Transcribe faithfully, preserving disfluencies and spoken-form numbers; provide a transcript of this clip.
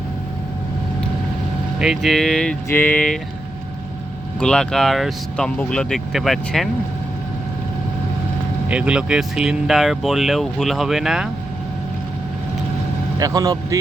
এই যে যে গোলাকার স্তম্ভগুলো দেখতে পাচ্ছেন, এগুলোকে সিলিন্ডার বললেও ভুল হবে না। এখন অবধি।